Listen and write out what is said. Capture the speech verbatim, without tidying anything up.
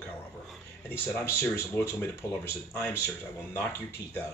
Car over. And he said, I'm serious. The Lord told me to pull over. He said, I am serious. I will knock your teeth out.